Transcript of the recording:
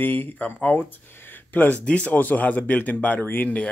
Out. Plus, this also has a built-in battery in there.